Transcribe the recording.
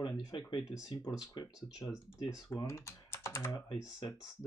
And if I create a simple script such as this one, I set